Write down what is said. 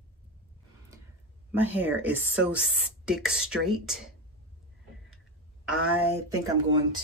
My hair is so stick straight. I think I'm going